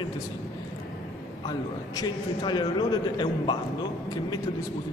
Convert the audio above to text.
Sì. Allora, Centro Italia Reloaded è un bando che mette a disposizione